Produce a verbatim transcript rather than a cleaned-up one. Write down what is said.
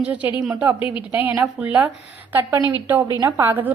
கொஞ்சம் செடி மட்டும் அப்படியே விட்டுட்டேன். ஏன்னா ஃபுல்லாக கட் பண்ணி விட்டோம் அப்படின்னா பார்க்கறதுக்கு.